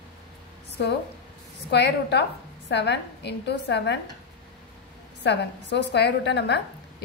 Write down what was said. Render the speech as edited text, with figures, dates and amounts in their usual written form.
So square root of 7 into 7 7. So square ரூட்டை நம்ம